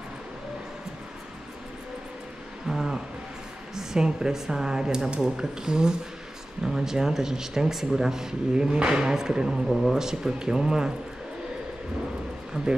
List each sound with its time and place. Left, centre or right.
2.7 s a sound: centre
3.7 s speech: centre
12.6 s speech: centre